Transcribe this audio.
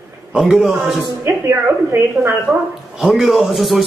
Yes, we are open today until 9 o'clock.